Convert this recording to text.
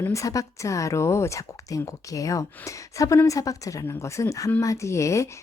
사박자로 작곡된 곡이에요. 사분음 사박자라는 것은 한마디에